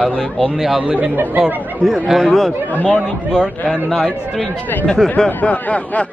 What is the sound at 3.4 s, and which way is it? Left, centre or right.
Speech, centre.